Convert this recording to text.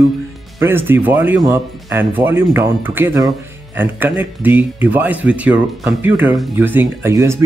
Press the volume up and volume down together and connect the device with your computer using a USB.